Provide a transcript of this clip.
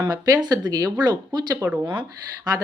நம்ம பேசுறதுக்கு எவ்வளோ கூச்சப்படுவோம். அதை.